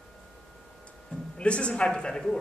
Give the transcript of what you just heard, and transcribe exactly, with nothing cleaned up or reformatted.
And this isn't hypothetical.